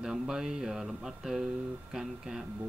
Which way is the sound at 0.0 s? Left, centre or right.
Centre.